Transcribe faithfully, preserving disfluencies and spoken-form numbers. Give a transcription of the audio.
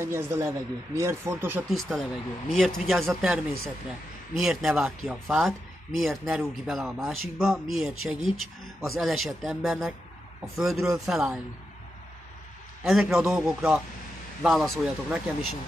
Szennyezd a levegőt? Miért fontos a tiszta levegő? Miért vigyázz a természetre? Miért ne vágd ki a fát? Miért ne rúgj bele a másikba? Miért segíts az elesett embernek a földről felállni? Ezekre a dolgokra válaszoljatok nekem, és én.